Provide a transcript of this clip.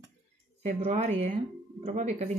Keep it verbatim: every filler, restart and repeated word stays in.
Februarie, probabil că vine.